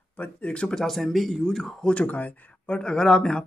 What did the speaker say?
150 MB use हो चुका है। बट अगर आप यहाँ